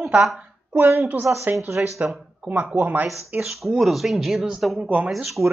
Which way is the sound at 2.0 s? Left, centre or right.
Right.